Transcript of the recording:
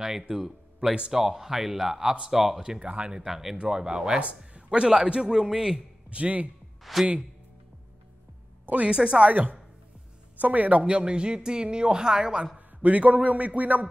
Ngay từ Play Store hay là App Store ở trên cả hai nền tảng Android và iOS. Quay trở lại với chiếc Realme GT. Có gì sai sai nhỉ? Sao mình lại đọc nhầm thành GT Neo 2 các bạn? Bởi vì con Realme Q5.